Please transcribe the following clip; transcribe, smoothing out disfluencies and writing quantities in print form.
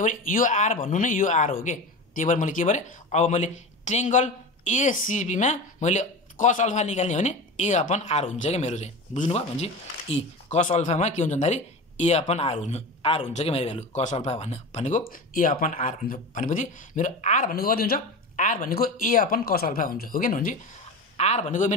यो are भन्नु नै यो are हो कि। त्यही भएर मैले के गरेँ, अब मैले ट्रायङ्गल एसिपीमा मैले कस अल्फा निकाल्ने हो भने ए अपन are हुन्छ क्या मेरो चाहिँ, बुझ्नुभयो? भनेपछि कस अल्फामा के हुन्छ भन्दाखेरि ए अपन are हुन्छ क्या मेरो भ्यालु। कस अल्फा भनेको ए अपन are भनेपछि मेरो आर भनेको कति हुन्छ? आर भनेको ए अपन कस अल्फा हुन्छ, हो कि? भनेपछि आर भनेको।